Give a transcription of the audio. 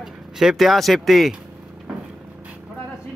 Safety ah, safety.